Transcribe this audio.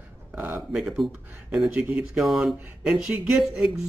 Make a poop. And then she keeps going, and she gets